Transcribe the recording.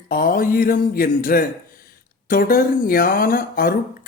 1000 என்ற தொடர் ஞான.